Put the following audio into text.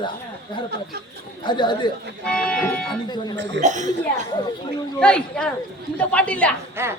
வேற பாட்டு. அது அது அன்னைக்கு சொன்ன மாதிரி. ஏய், இந்த பாட்டு இல்ல.